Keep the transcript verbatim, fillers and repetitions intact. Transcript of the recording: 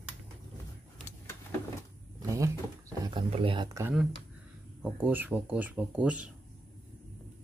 Nih, saya akan perlihatkan. Fokus, fokus, fokus.